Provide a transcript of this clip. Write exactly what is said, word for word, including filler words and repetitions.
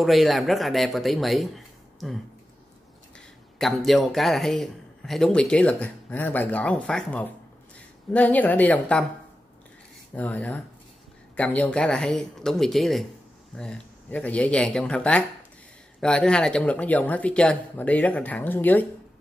Làm rất là đẹp và tỉ mỉ. Ừ. Cầm vô một cái là thấy thấy đúng vị trí lực rồi đó, và gõ một phát một, nó nhất là nó đi đồng tâm rồi đó, cầm vô một cái là thấy đúng vị trí liền à, rất là dễ dàng trong thao tác. Rồi thứ hai là trọng lực nó dồn hết phía trên mà đi rất là thẳng xuống dưới.